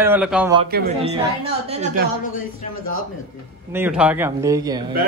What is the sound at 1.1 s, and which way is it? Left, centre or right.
Speech, centre.